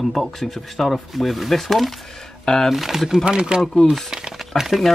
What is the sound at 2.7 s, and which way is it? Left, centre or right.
Speech, centre.